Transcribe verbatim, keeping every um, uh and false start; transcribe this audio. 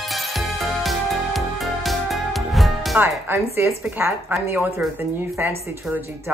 Hi, I'm C S Pacat. I'm the author of the new fantasy trilogy,